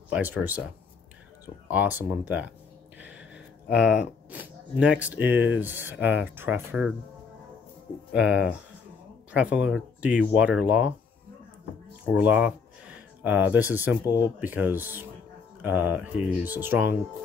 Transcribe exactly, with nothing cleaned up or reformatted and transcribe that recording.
Vice versa. So awesome on that. Uh, next is uh, Trafford, uh, Trafalgar D. Water Law, or Law. Uh, this is simple because uh, he's a strong